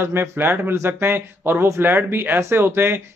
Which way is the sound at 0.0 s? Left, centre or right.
Right.